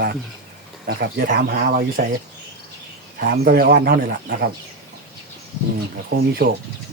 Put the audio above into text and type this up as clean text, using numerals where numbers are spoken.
นะครับอย่าถามหาว่าอยู่ไส ถามตะเวนวันเท่านี้แหละนะครับ ก็คงมีโชค